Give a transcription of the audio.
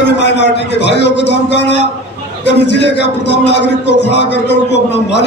कभी माइनॉरिटी के भाइयों को धमकाना, कभी जिले का प्रथम नागरिक को खड़ा कर उनको अपना मालिक।